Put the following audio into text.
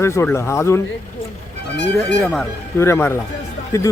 सोडलं. हा, अजून? आणि युरिया मारला. युरिया मारला. किती?